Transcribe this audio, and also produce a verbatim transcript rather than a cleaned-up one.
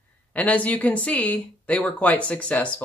And as you can see, they were quite successful.